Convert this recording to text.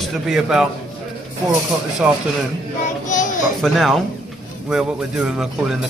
To be about 4 o'clock this afternoon, but for now, what we're doing, we're calling the